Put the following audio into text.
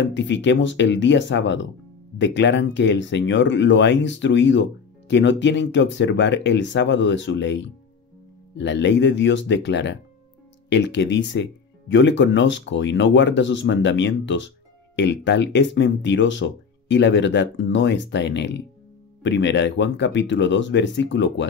Santifiquemos el día sábado. Declaran que el Señor lo ha instruido que no tienen que observar el sábado de su ley. La ley de Dios declara: el que dice, yo le conozco y no guarda sus mandamientos, el tal es mentiroso y la verdad no está en él. Primera de Juan capítulo 2, versículo 4.